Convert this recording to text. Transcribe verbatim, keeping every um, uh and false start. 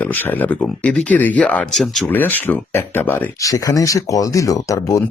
গেল শায়লা বেগম। এদিকে রেগে আরজান চলে আসলো একটা বারে। সেখানে এসে কল দিল তার বন্ধু।